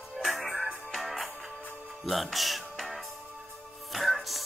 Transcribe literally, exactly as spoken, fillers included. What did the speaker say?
Lunch. Fights.